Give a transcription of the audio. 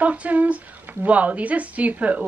Bottoms. Wow, these are super